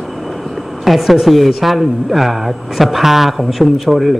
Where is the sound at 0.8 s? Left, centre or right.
Centre.